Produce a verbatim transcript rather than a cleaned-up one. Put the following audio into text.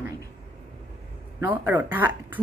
နိုင်တယ်နော်။အဲ့တော့ဒါ